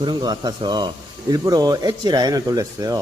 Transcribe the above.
그런 것 같아서 일부러 엣지 라인을 돌렸어요.